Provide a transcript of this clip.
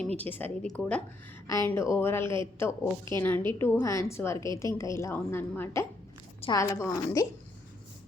ఇచ్చేసారు ఇది కూడా. అండ్ ఓవరాల్గా అయితే ఓకేనండి. 2 హ్యాండ్స్ వరకు అయితే ఇంకా ఇలా ఉందన్నమాట. చాలా బాగుంది.